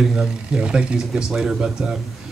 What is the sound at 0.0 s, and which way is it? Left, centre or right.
Speech, centre.